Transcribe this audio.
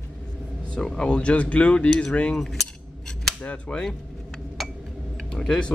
So I will just glue these rings that way. Okay, so